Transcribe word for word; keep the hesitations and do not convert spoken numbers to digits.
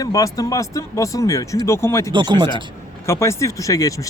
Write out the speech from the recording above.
Bastım bastım, basılmıyor. Çünkü dokunmatik. Dokunmatik. Mesela. Kapasitif tuşa geçmiş.